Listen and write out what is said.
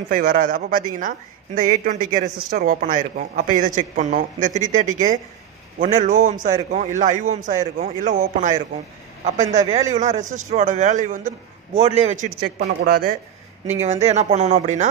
5 வராது. அப்போ பார்த்தீங்கன்னா இந்த 820K resistor open ஆகிருக்கும். அப்போ இதை செக் பண்ணணும். இந்த 330K ஒன்று லோ ஓம்ஸாக இருக்கும், இல்லை ஹை ஓம்ஸாக இருக்கும், இல்லை ஓப்பன் ஆகிருக்கும். அப்போ இந்த வேல்யூலாம் ரெசிஸ்டரோட வேல்யூ வந்து போர்ட்லேயே வச்சுட்டு செக் பண்ணக்கூடாது. நீங்கள் வந்து என்ன பண்ணணும் அப்படின்னா